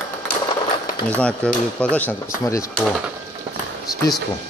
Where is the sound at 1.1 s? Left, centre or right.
Centre.